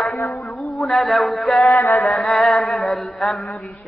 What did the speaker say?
يقولون لو كان لنا من الأمر.